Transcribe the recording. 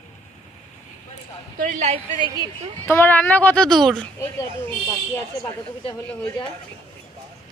তোর লাইফটা দেখি একটু। তোমার রান্না কত দূর? এই তো একটু বাকি আছে, বাঁধাকপিটা হলে হয়ে যায়।